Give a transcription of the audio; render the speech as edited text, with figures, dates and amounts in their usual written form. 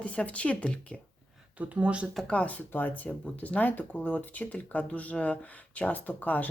Вчительки. Тут може така ситуація бути. Знаєте, коли от вчителька дуже часто каже,